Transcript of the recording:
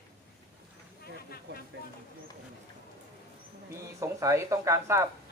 เทพบุคคลเป็นเทพองค์ไหนครับ มีสงสัยต้องการทราบ